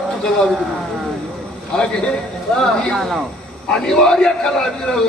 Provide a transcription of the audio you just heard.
ಕಲಾವಿದರು. ಹಾಗೆ ನೀವು ಅನಿವಾರ್ಯ ಕಲಾವಿದರಲ್ಲ.